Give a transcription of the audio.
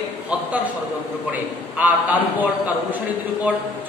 হত্যার ষড়যন্ত্র করে, আর তার উপর, তার অনুসারীদের উপর।